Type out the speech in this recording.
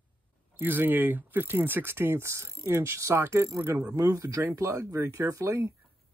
Using a 15/16 inch socket, we're going to remove the drain plug very carefully.